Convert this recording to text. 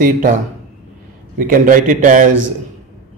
Theta, we can write it as